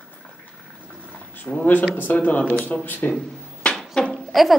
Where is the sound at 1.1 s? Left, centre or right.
Left.